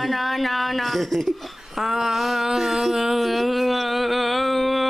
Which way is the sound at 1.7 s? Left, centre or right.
Centre.